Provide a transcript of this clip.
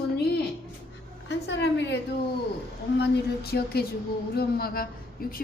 분이 한 사람이라도 엄마니를 기억해주고 우리 엄마가 60.